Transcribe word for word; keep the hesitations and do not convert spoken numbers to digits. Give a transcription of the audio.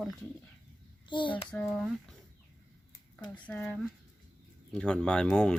คนที่ เก้าสอง เก้าสาม ชอนบ่ายโมง.